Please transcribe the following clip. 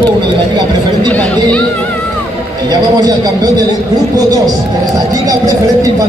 1 de la Liga Preferente Infantil. Y llamamos ya al campeón del grupo 2 de esta Liga Preferente Infantil.